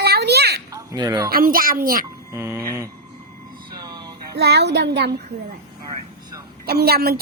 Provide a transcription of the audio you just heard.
แล้วเนี่ย นี่เลย ดำๆเนี่ย อืม แล้วดำๆคืออะไร ดำๆมัน